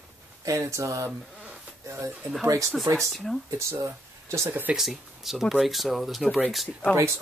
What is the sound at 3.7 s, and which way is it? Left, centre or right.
Speech, right.